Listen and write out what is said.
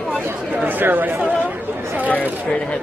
And Sarah, right Sarah, straight ahead.